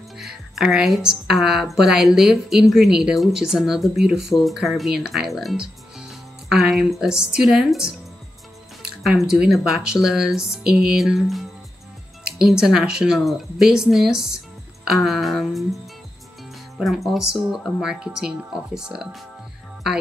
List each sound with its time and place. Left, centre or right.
0.2 s a woman's voice: centre
9.8 s music: centre
12.4 s a woman's voice: centre
17.9 s music: centre